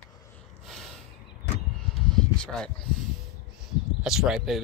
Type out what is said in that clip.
That's right. That's right, baby.